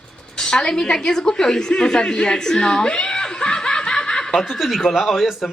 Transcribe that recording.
Ale mi tak jest głupio ich pozabijać, no. A tu ty, Nikola, o, jestem.